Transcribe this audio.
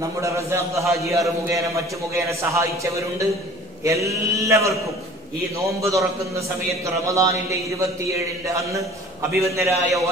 നമ്മുടെ റസാഖ് ഹാജിയാർ മുഖേന മറ്റു മുഖേന സഹായിച്ചവരുണ്ട്. എല്ലാവർക്കും ഈ നോമ്പ് തുറക്കുന്ന സമയത്ത് റമദാനിന്റെ 27-ന്റെ അന്ന് അഭിവന്ദരായ